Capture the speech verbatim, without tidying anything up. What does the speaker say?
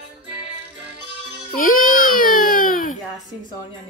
Iya. Ya asing soalnya.